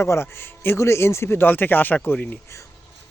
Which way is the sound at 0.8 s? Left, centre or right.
Left.